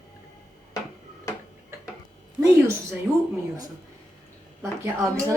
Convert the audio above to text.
Ne yiyorsun sen? Yoğurt mu yiyorsun? Bak ya abi sana.